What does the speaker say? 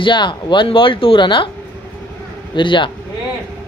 Virja, 1 ball 2 run. हा विरजा.